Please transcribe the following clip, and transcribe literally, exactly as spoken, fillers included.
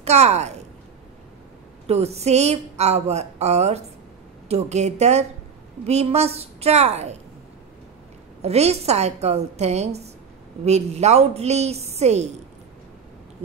Sky. To save our earth, together we must try. Recycle things, we loudly say.